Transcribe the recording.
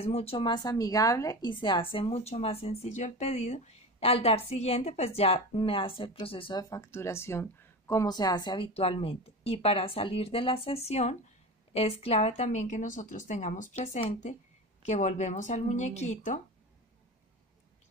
Mucho más amigable y se hace mucho más sencillo el pedido. Al dar siguiente, pues ya me hace el proceso de facturación como se hace habitualmente. Y para salir de la sesión, es clave también que nosotros tengamos presente que volvemos al muñequito.